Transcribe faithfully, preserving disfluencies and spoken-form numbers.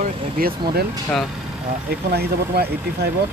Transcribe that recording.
A B S model. অঁ এইখন আহি যাব তোমাৰ এইট্টি ফাইভত।